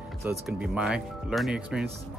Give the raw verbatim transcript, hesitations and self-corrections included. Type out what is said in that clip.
So it's gonna be my learning experience.